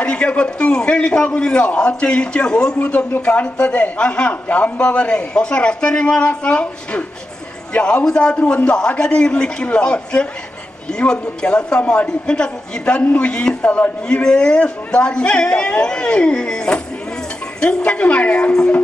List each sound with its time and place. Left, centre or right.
0.0 s a man's voice: centre
13.7 s a man's voice: left